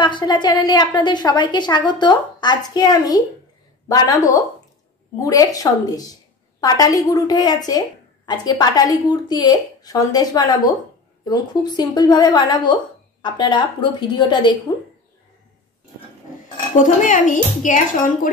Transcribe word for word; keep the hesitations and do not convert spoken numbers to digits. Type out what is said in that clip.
পাকশালা চ্যানেলে আপনাদের সবাইকে স্বাগত। আজকে আমি বানাবো গুড়ের সন্দেশ। পাটালি গুড় উঠে গেছে, আজকে পাটালি গুড় দিয়ে সন্দেশ বানাবো এবং খুব সিম্পলভাবে বানাবো। আপনারা পুরো ভিডিওটা দেখুন। প্রথমে আমি গ্যাস অন করে।